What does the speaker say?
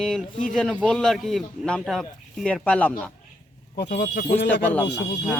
কি যেন বললো আর কি, নামটা ক্লিয়ার পেলাম না, কথাবার্তা কোন এলাকার বুঝতে পারলাম না। বলছে বুঝলেন? হ্যাঁ।